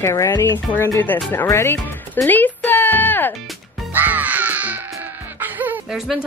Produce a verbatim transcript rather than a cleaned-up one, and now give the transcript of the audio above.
Okay, ready? We're gonna do this now. Ready? Lisa! There's been